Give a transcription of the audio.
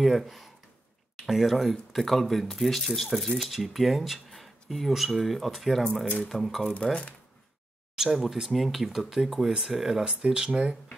Te kolby 245 i już otwieram tą kolbę. Przewód jest miękki w dotyku, jest elastyczny.